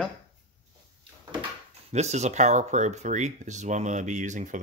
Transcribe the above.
This is a PowerProbe 3. This is what I'm going to be using for